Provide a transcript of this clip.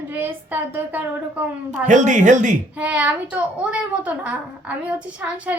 Dress তার দরকার ওরকম ভালো। Healthy, healthy. হ্যাঁ, আমি তো ওদের মতো না, আমি হচ্ছে সাংসারিক।